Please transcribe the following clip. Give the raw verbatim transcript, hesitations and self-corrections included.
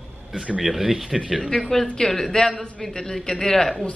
Det ska bli riktigt kul. Det är skitkul. Det enda som inte är lika, det är det här.